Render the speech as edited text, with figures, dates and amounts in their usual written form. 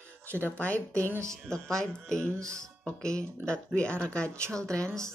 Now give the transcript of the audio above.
So the five things, okay, that we are God children.